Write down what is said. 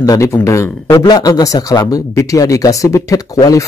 होननानै बुंदों। अब्ला आं आसा खालामो बिटिआरनि गासैबो टेट।